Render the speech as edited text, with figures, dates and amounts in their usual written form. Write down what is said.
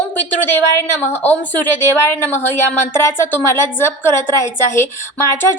ओम पितृदेवाय नमः, ओम सूर्यदेवाय नमः या मंत्राचा तुम्हाला जप करत राहायचा आहे. माझ्या.